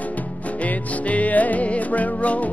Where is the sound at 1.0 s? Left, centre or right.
Left.